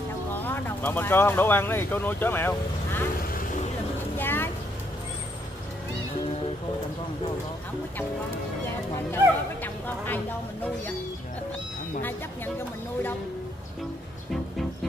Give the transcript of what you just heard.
Đâu có đâu. Mà mình cô không đủ ăn thì cô nuôi chó mèo. Hả? Là con trai. Cô chồng con sao cô? Không có chồng con, có chồng con ai cho mình nuôi vậy? Ai chấp nhận cho mình nuôi đâu.